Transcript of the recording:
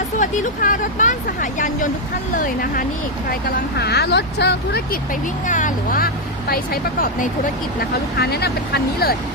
สวัสดีลูกค้ารถบ้านสหยานยนต์ทุกท่านเลยนะคะ นี่ใครกำลังหารถเชิงธุรกิจไปวิ่งงานหรือว่าไปใช้ประกอบในธุรกิจนะคะ ลูกค้าแนะนำเป็นคันนี้เลย